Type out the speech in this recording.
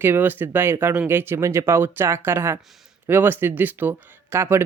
व्यवस्थित बाहेर काढून घ्यायचे, म्हणजे पाऊचचा आकार हा व्यवस्थित दिसतो. कापड.